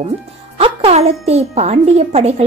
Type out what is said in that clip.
அக்காலத்தே பாண்டிய படைகள்.